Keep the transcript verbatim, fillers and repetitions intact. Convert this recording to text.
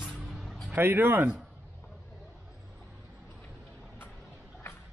How you doing?